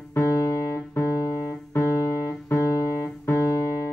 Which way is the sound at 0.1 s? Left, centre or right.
Left.